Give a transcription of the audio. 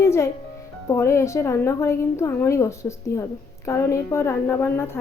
যায়, পরে এসে রান্নাঘরে কিন্তু আমারই অস্বস্তি হবে, কারণ এরপর রান্নাবান্না।